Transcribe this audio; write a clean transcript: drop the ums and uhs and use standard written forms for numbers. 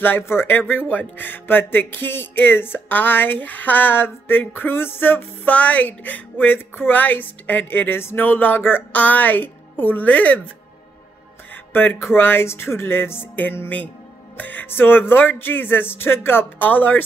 Life for everyone. But the key is I have been crucified with Christ, and it is no longer I who live, but Christ who lives in me. So if Lord Jesus took up all our